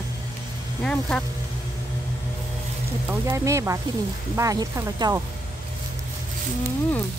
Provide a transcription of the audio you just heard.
งามคัก เฮ็ดเอายายเม่บาดที่นี่ บ้าเห็ดคักแล้วเจ้า